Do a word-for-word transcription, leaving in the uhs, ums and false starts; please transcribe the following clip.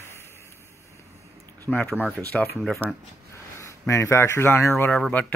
Some aftermarket stuff from different manufacturers on here or whatever, but.